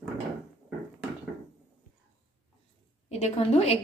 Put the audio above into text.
ଏ ଦେଖନ୍ତୁ।